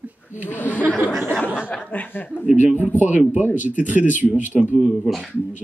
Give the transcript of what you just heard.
Eh bien, vous le croirez ou pas, j'étais très déçu. Hein, j'étais un peu, voilà.